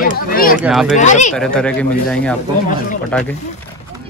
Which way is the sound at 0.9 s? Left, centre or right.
Left.